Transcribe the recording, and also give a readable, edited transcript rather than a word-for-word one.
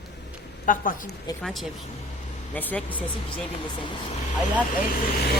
Bak bakayım, ekran çevir. Meslek lisesi güzel bir lisedir. I have.